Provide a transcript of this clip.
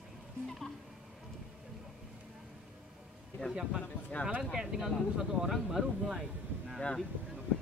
Persiapan. Ya. Kalian kayak tinggal nunggu satu orang baru mulai. Nah, jadi.